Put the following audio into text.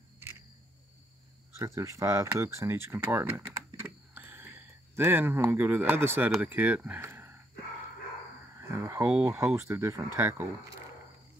Looks like there's 5 hooks in each compartment. Then when we go to the other side of the kit, have a whole host of different tackle.